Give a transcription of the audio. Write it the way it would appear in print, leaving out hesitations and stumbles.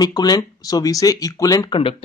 Equivalent, so we say equivalent conductance.